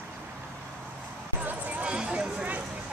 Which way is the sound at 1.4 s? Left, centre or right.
Right.